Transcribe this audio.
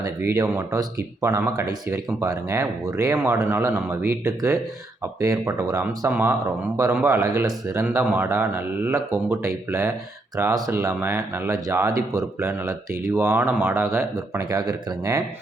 அந்த வீடியோ மட்டும் ஸ்கிப் பண்ணாமல் கடைசி வரைக்கும் பாருங்கள். ஒரே மாடுனாலும் நம்ம வீட்டுக்கு அப்பேற்பட்ட ஒரு அம்சமாக ரொம்ப ரொம்ப அழகில் சிறந்த மாடாக, நல்ல கொம்பு டைப்பில், கிராஸ் இல்லாமல், நல்ல ஜாதி பொறுப்பில், நல்ல தெளிவான மாடாக விற்பனைக்காக இருக்குதுங்க.